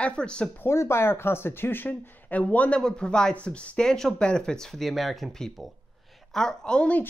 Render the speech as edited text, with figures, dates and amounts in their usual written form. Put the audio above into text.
Effort supported by our Constitution and one that would provide substantial benefits for the American people. Our only